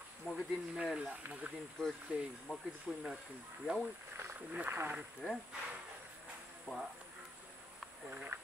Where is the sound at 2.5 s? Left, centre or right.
Left.